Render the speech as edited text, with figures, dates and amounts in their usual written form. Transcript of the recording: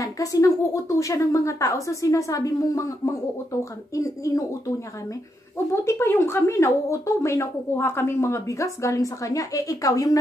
Kasi nang uuto siya ng mga tao. So sinasabi mong mang-uuto kami, inuuto niya kami. O buti pa yung kami nauuto, may nakukuha kaming mga bigas galing sa kanya. Eh ikaw yung